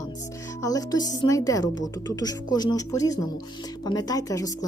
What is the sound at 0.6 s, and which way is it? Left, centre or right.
Speech, centre.